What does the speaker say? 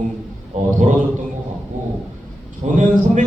덜어줬던 것 같고 저는 선배.